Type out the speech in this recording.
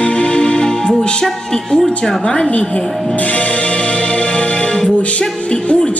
वो शक्ति ऊर्जा वाली है, वो शक्ति ऊर्जा।